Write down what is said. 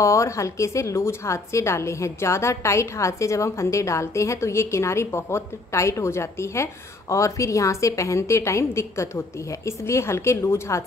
और हल्के से लूज हाथ से डाले हैं। ज़्यादा टाइट हाथ से जब हम फंदे डालते हैं तो ये किनारी बहुत टाइट हो जाती है और फिर यहाँ से पहनते टाइम दिक्कत होती है, इसलिए हल्के लूज हाथ।